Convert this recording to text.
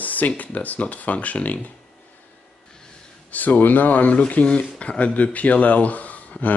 Sync that's not functioning. So now I'm looking at the PLL.